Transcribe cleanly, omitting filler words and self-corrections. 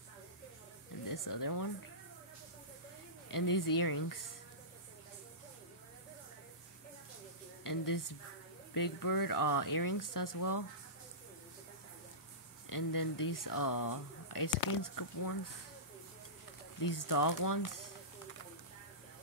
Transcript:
And this other one. And these earrings. And this big bird earrings as well. And then these ice cream scoop ones. These dog ones.